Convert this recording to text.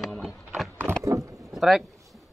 Strike.